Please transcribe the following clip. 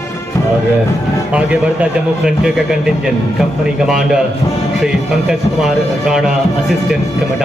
और आगे बढ़ता जम्मू फ्रंटियर का contingent, company commander Shri Pankaj Kumar Rana, assistant commandant.